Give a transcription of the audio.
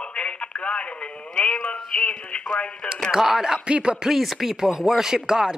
God, in the name of Jesus Christ of Nazareth. God, people, please, people, worship God.